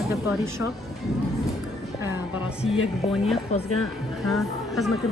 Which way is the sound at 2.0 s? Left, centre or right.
Centre.